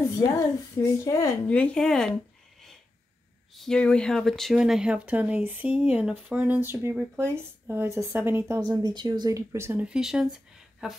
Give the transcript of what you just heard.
Yes, we can, we can. Here we have a 2.5 ton AC and a furnace to be replaced. It's a 70,000 BTUs, 80% efficient. Have